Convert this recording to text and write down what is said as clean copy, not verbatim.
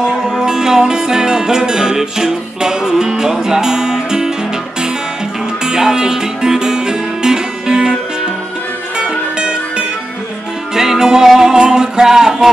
I'm gonna sail her if she'll float, 'cause I got those deep in the blues. Ain't no one to cry for.